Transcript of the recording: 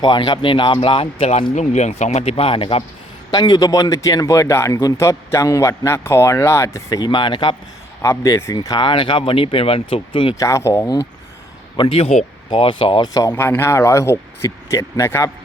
พรครับในนามร้านจรัญรุ่งเรือง 2015 นะครับ ตั้งอยู่ตำบลตะเคียนอำเภอด่านขุนทดจังหวัดนครราชสีมานะครับ อัปเดตสินค้านะครับ วันนี้เป็นวันศุกร์ช่วงเช้าของ วันที่ 6 พศ 2567 นะครับ